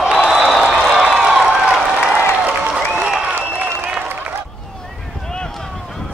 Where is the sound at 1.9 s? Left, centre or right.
Centre.